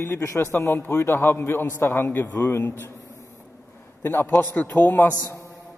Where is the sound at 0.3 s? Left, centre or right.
Left.